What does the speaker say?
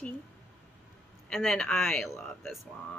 And then I love this one.